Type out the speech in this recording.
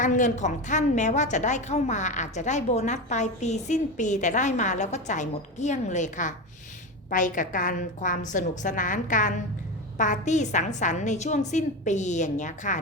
การเงินของท่านแม้ว่าจะได้เข้ามาอาจจะได้โบนัสปลายปีสิ้นปีแต่ได้มาแล้วก็จ่ายหมดเกลี้ยงเลยค่ะ ไปกับการความสนุกสนานการปาร์ตี้สังสรรค์ในช่วงสิ้นปีอย่างเงี้ยค่ะ